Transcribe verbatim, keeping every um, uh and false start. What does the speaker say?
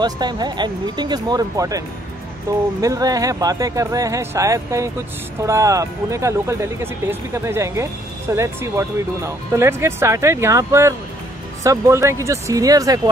First time है and meeting is more important. तो मिल रहे हैं, बातें कर रहे हैं, शायद कहीं कुछ थोड़ा पुणे का local delicacy test भी करने जाएंगे। So let's see what we do now. तो let's get started. यहाँ पर सब बोल रहे हैं कि जो सीनियर्स है।